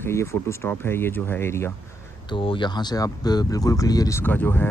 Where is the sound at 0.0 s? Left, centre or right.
Centre.